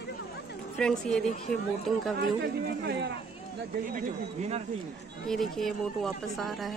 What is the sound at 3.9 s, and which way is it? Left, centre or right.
Speech, right.